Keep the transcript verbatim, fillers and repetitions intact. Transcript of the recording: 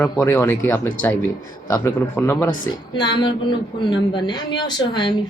পরে অনেকে আপনাকে চাইবে, তো আপনার কোনো ফোন নাম্বার আছে? না, আমার কোনো ফোন নাম্বার নেই, আমি অসহায়, আমি।